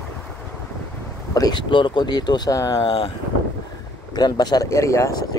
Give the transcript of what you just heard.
Pag-explore ko dito sa Grand Bazaar area sa